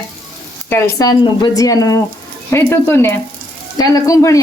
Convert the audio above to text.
કાલ સાંજનું ભજીયાનું હતું હતું ને, કાલે કુંભણિયા.